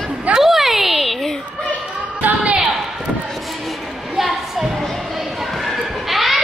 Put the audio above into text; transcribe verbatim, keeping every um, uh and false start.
Boy! Thumbnail. Yes.